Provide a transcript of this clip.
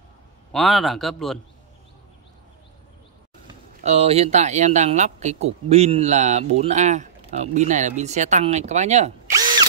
Quá là đẳng cấp luôn. Hiện tại em đang lắp cái cục pin là 4A. Pin này là pin xe tăng anh các bác nhá.